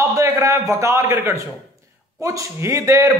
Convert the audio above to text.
आप देख रहे हैं वकार क्रिकेट शो। कुछ ही देर।